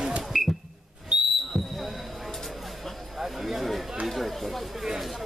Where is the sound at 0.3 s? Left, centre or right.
Centre.